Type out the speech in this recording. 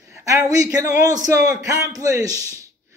And we can also accomplish.